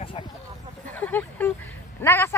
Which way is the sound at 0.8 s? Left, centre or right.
Centre.